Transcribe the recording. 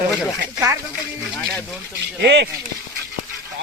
ए.